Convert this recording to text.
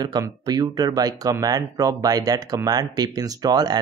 Computer by command prompt by that command pip install.